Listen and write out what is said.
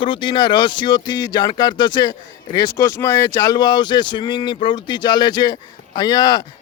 પ્રકૃતિના રહસ્યોથી જાણકાર થશે. રેસકોર્સમાં એ ચાલવા આવશે, સ્વિમિંગની પ્રવૃત્તિ ચાલે છે અહીંયા.